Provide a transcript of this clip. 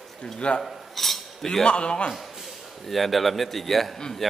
3. 5 udah makan. Yang dalamnya 3, yang